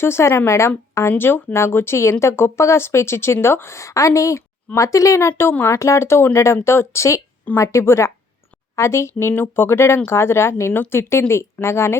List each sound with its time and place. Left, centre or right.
0.0 s speech: left